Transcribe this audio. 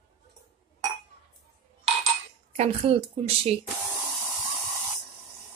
كنخلط كلشي.